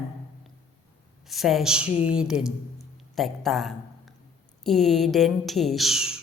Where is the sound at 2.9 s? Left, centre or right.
Centre.